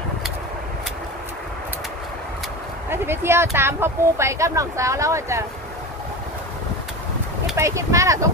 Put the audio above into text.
ก็สิไปเที่ยวตามพ่อปู่ไปกับน้องสาวแล้วอะจ้ะ คิดไปคิดมาละสง